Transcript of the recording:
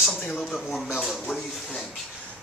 Something a little bit more mellow. What do you think?